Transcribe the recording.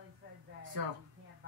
So.